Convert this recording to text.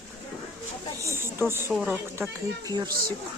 140 такий персик.